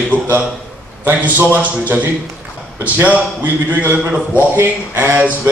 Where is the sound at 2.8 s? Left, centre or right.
Right.